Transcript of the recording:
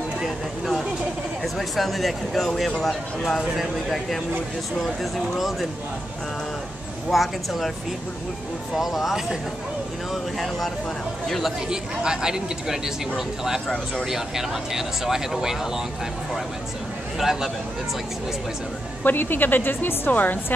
We get, you know, as much family that could go. We have a lot of family back then. We would just roll Disney World and walk until our feet would fall off, and you know, we had a lot of fun out there. You're lucky. I didn't get to go to Disney World until after I was already on Hannah Montana, so I had to wait a long time before I went. So, but I love it. It's like the coolest place ever. What do you think of the Disney store in San